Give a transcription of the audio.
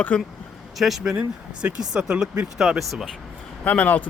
Bakın, çeşmenin 8 satırlık bir kitabesi var. Hemen altında.